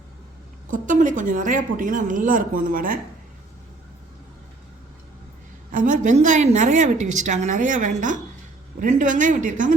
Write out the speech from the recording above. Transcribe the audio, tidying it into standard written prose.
கொத்தமல்லி கொஞ்சம் நிறையா போட்டிங்கன்னா நல்லாயிருக்கும் அந்த வடை. அது மாதிரி வெங்காயம் நிறையா வெட்டி வச்சுட்டாங்க. நிறையா வேண்டாம், 2 வெங்காயம் வெட்டியிருக்காங்க.